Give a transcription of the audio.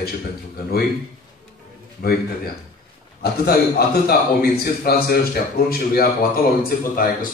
Pentru că noi credea. Atâta au mințit frații ăștia, pruncii lui Iacov, atâta l-au mințit pe taică.